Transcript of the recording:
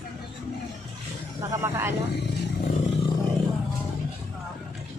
Baka makaano.